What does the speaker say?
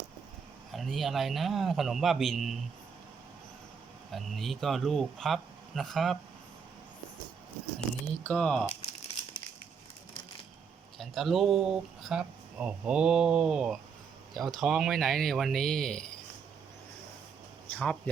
อันนี้อะไรนะ ขนมบ้าบิน อันนี้ก็ลูกพับนะครับ อันนี้ก็ แคนตาลูปนะครับ โอ้โห จะเอาท้องไว้ไหนเนี่ยวันนี้ ช็อป